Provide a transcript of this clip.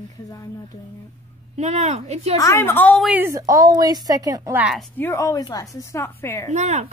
Because I'm not doing it. No, no, no. It's your turn. I'm always, always second last. You're always last. It's not fair. No, no.